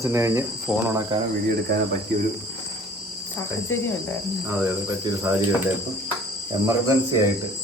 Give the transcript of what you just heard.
കഴിഞ്ഞ് phone ഉണക്കാനോ video എടുക്കാനോ പറ്റിയൊരു സാഹചര്യമല്ലായിരുന്നു. അതെ, പറ്റിയൊരു സാഹചര്യമല്ലായിരുന്നു. എമർജൻസി ആയിട്ട്.